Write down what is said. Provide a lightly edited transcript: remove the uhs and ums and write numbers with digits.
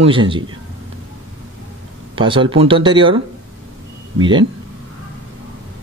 Muy sencillo. Paso al punto anterior, miren.